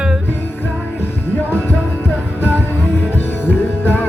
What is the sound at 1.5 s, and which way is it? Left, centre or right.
Music, left.